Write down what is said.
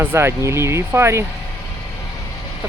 На задній лівій фарі.